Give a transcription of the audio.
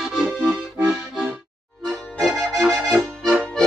(no speech)